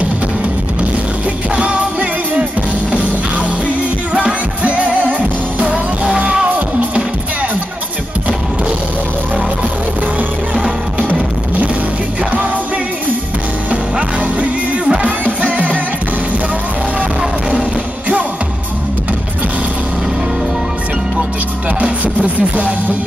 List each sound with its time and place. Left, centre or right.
1.6 s music: right
4.1 s music: right
13.7 s music: right
17.5 s music: right
21.7 s music: right